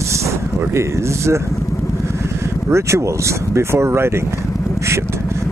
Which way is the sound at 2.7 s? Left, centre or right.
Right.